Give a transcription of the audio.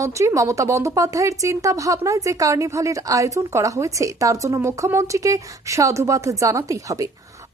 মমতা বন্দ্যোপাধ্যায়ের চিন্তা ভাবনায় যে কার্নিভালের আয়োজন করা হয়েছে তার জন্য মুখ্যমন্ত্রীকে সাধুবাদ জানাতেই হবে।